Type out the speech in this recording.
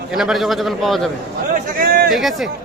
এ নাম্বারে যোগাযোগ করলে পাওয়া যাবে। ঠিক আছে।